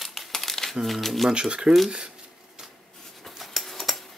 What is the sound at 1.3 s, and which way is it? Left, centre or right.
Speech, right.